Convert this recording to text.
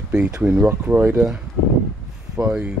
Btwin Rockrider 5.